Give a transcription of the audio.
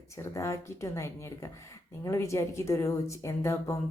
ചെറുതാക്കിയിട്ടൊന്ന് അരിഞ്ഞെടുക്കുക. നിങ്ങൾ വിചാരിക്കും ഇതൊരു എന്താ ഇപ്പം.